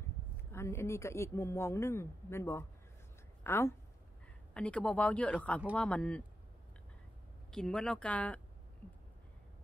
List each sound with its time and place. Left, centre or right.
0.4 s speech: centre
7.5 s speech: centre